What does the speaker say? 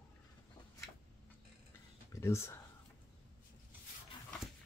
Beleza?